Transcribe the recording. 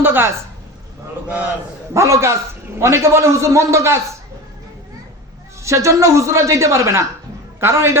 কাজ? ভালো কাজ। অনেকে বলে হুজুর মন্দ কাজ, সেজন্য হুজুরা যেতে পারবে না, কারণ এটা।